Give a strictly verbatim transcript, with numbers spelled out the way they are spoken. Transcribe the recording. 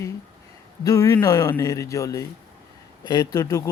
দুই নয়নের জলে। এতটুকু।